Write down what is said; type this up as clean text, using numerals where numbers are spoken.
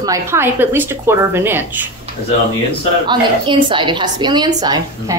My pipe at least 1/4 of an inch. Is that on the inside? On the inside. It has to be on the inside. Okay.